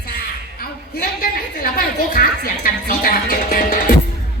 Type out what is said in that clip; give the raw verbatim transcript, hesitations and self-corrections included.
เอาเฮ็ดกันไหนแต่ละใบโกขาเสียกันสีกัน